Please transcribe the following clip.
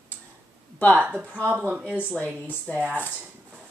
But the problem is, ladies, that